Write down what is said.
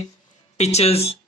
Pictures.